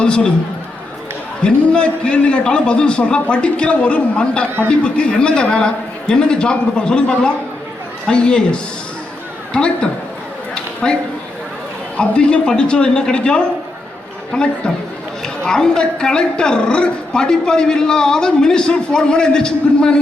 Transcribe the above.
பதில் சொல்லுது. என்ன கேள்வி கேட்டாலும் பதில் சொல்ற படிக்கிற ஒரு மண்டை படிப்புக்கு என்னங்க வேலை, என்னங்க ஜாப் கொடுப்பாங்க சொல்லுங்க பார்க்கலாம். IAS, collector, right? அதிகம் படிச்சது என்ன கிடைக்கும்? கலெக்டர். அந்த கலெக்டர் படிப்பறிவு இல்லாத மினிஸ்டர் ஃபோன் பண்ண எந்திரிச்சு குட் மார்னிங்.